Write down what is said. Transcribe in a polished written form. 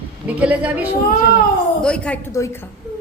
বিকেলে যাবি, শুনছে না। দই খা, একটু দই খা।